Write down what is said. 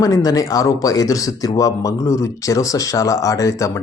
ನಿಂದನೆ ಆರೋಪ ಎದುರಿಸುತ್ತಿರುವ ಮಂಗಳೂರು ಜೆರೋಸಾ ಶಾಲಾ ಆಡಳಿತ.